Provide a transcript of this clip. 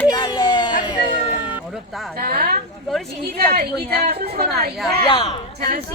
어렵다. 자, 이기자, 이기자, 수선아, 야. 야. 자식.